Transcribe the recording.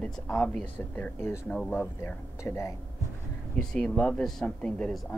It's obvious that there is no love there today. You see, love is something that is